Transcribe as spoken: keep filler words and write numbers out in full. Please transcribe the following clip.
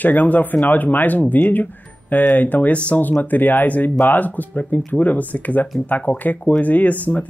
Chegamos ao final de mais um vídeo. É, então esses são os materiais aí básicos para pintura. Se você quiser pintar qualquer coisa aí, esses materiais.